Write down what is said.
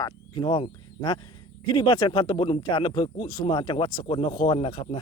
พี่น้องนะที่นี่บ้านแสนพันตำบลอุ่มจานอำเภอกุสุมานจังหวัดสกลนครนะครับนะ